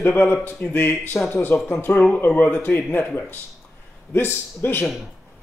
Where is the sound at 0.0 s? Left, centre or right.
Left.